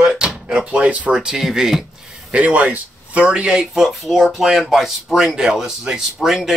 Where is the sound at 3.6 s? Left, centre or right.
Centre.